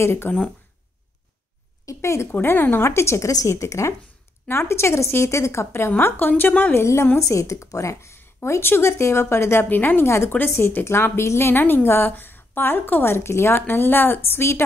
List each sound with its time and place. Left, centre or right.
0.0 s a woman's voice: left
1.9 s a woman's voice: left
2.4 s a woman's voice: left
6.7 s a woman's voice: left
7.2 s speech: left
8.5 s a woman's voice: left
10.0 s a woman's voice: left